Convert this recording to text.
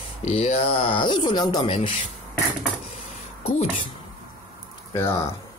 Ja, so lernt der Mensch. Gut. Ja.